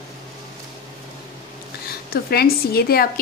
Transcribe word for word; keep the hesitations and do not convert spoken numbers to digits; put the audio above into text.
तो फ्रेंड्स ये थे आपके।